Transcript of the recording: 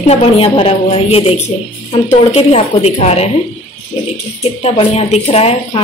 कितना बढ़िया भरा हुआ है, ये देखिए, हम तोड़ के भी आपको दिखा रहे हैं। ये देखिए कितना बढ़िया दिख रहा है।